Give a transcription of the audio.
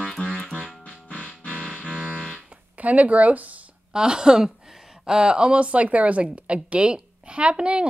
Kind of gross. Almost like there was a gate happening.